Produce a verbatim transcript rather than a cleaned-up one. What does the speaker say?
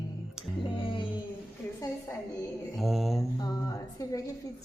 네, 그 설산이 어. 어, 새벽 햇빛.